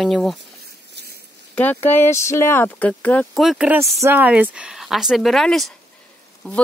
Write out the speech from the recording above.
У него. Какая шляпка, какой красавец. А собирались в